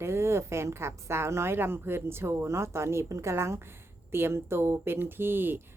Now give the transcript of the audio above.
เด้อแฟนคลับสาวน้อยลำเพลินโชว์เนาะตอนนี้เพิ่นกำลังเตรียมโตวเป็นที่